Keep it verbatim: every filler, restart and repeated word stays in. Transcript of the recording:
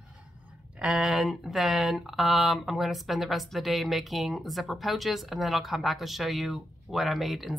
And then um, I'm gonna spend the rest of the day making zipper pouches, and then I'll come back and show you what I made in